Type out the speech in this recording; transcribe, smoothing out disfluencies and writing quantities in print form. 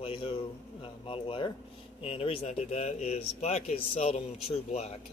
Vallejo Model Air. And the reason I did that is black is seldom true black.